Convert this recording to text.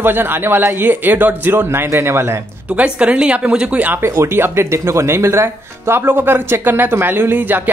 Version आने वाला है ये 8.09 रहने वाला है। तो गाइस करंटली यहाँ पे मुझे कोई यहाँ पे OTA update देखने को नहीं मिल रहा है, तो आप लोगों को अगर चेक करना है तो मैन्युअली जाके।